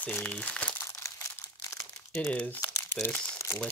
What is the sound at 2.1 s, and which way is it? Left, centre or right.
Speech, left.